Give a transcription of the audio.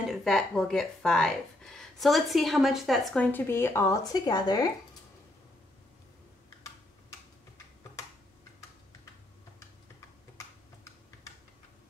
Vet will get 5. So let's see how much that's going to be all together.